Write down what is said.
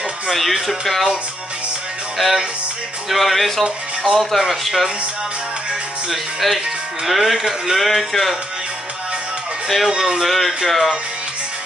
Op mijn YouTube kanaal. En die waren meestal altijd met Sven. Dus echt leuke, leuke, heel veel leuke.